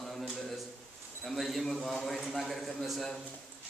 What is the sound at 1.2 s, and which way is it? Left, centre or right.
A man's voice, centre.